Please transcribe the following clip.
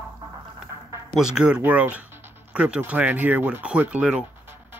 What's good, world? Crypto Clan here with a quick little